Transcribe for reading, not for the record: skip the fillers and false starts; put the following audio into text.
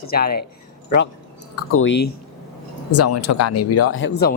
ဖြစ်ကြတဲ့ Rock ကိုကြီးဦးဇော်ဝင်းထွတ်ကနေပြီးတော့ဦးဇော်